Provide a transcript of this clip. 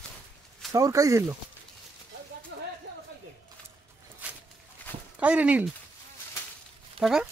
साउर काई झेलो? काय रे नील? टाका।